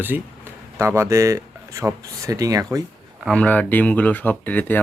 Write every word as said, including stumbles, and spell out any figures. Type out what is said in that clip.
তা বাদে সব সেটিং একই। আমরা ডিমগুলো সব ট্রেতে।